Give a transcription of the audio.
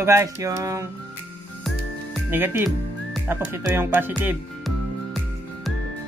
Guys, yung negative. Tapos ito yung positive.